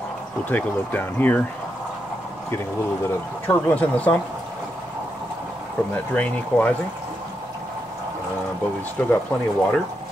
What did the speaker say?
We'll take a look down here, getting a little bit of turbulence in the sump from that drain equalizing, but we've still got plenty of water.